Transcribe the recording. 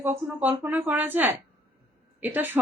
কখনো কল্পনা করা যায়? এটা।